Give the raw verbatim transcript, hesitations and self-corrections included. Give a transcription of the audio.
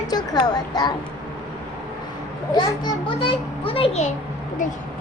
Çok havada. Bu da bu da gel. Bu da gel.